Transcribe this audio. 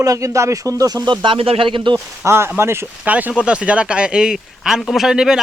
কিন্তু আমি সুন্দর সুন্দর দামি দামি শাড়ি কিন্তু মানে কালেকশন করতে আসছি। যারা এই আনকমন শাড়ি নেবেন।